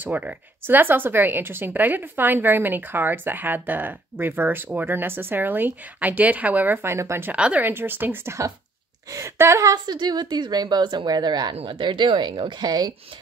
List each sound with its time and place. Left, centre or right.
0.0 s speech: right
7.3 s speech: centre
7.6 s speech: right
9.1 s speech: right
9.7 s a woman's voice: right